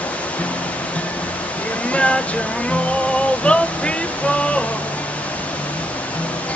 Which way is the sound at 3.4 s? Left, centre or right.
Left.